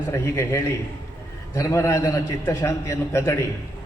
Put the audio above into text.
ಹೀಗೆ ಹೇಳಿ ಧರ್ಮರಾಜನ ಚಿತ್ತಶಾಂತಿಯನ್ನು ಕದಡಿ.